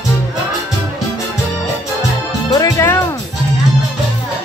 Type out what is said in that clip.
Put her down.